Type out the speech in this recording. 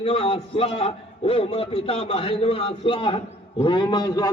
नमः स्वाहा। ओम पितामहाय नमः स्वाहा। ओम।